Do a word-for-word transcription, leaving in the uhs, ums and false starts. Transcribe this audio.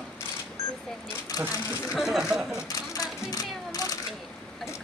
風船です。あの、本番風船を持って歩く。